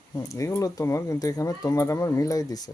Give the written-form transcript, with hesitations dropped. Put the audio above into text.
এগুলো তোমার, কিন্তু এখানে তোমার আমার মিলাই দিছে।